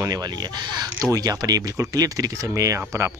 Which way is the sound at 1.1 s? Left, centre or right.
Right.